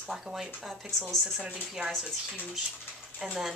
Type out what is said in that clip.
Black and white pixels, 600 dpi, so it's huge. And then